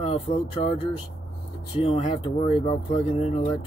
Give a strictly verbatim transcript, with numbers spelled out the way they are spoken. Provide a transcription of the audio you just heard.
uh, float chargers, so you don't have to worry about plugging in electricity.